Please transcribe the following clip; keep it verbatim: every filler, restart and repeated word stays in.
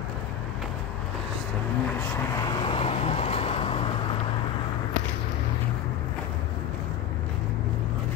Остальные решения.